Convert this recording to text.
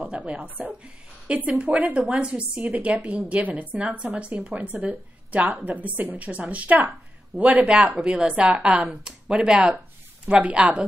That way also. It's important the ones who see the get being given. It's not so much the importance of the signatures on the shtar. What about Rabbi Lazar? What about Rabbi Abba,